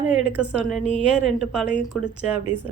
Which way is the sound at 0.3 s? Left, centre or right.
Centre.